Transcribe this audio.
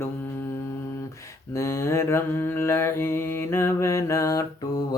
നേരം ലഈനവനാട്ടുവ.